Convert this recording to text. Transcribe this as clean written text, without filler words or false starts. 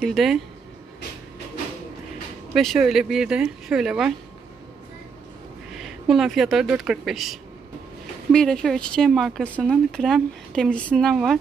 Şekilde. Ve şöyle bir de şöyle var. Bunların fiyatları 4,45. Bir de şöyle çiçeğin markasının krem temizlisinden var.